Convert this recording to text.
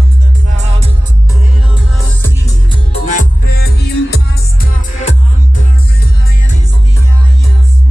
The cloud. Hail the king, not fear him, pastor. Conquering lion is the highest.